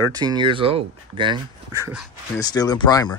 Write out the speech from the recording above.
13 years old, gang. It's still in primer.